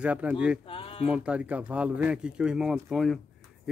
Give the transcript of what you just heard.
Quiser aprender a montar de cavalo, vem aqui que o irmão Antônio.